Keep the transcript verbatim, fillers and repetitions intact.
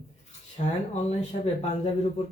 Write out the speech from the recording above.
Sayan online শপে পাঞ্জাবির উপর।